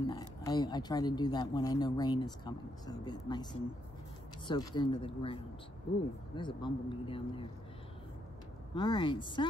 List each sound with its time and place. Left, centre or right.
0.0 s speech: centre
4.5 s speech: centre
8.7 s speech: centre